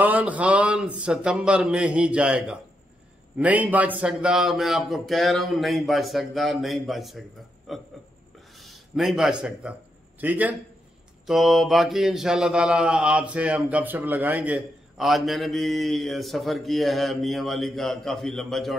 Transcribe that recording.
इमरान खान सितंबर में ही जाएगा, नहीं बच सकता। मैं आपको कह रहा हूं, नहीं बच सकता, नहीं बच सकता, नहीं बच सकता। ठीक है, तो बाकी इंशाअल्लाह ताला आपसे हम गपशप लगाएंगे। आज मैंने भी सफ़र किया है मियाँ वाली का, काफ़ी लंबा चौड़ा।